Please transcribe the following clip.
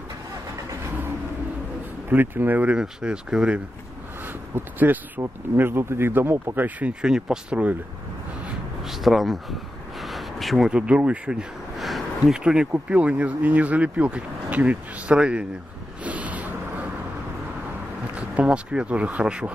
Длительное время, в советское время. Вот интересно, что вот между вот этих домов пока еще ничего не построили. Странно. Почему эту дыру еще никто не купил и не залепил каким-нибудь строением. Вот тут по Москве тоже хорошо.